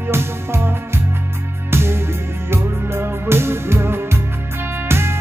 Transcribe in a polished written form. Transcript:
Your heart, maybe your love will grow.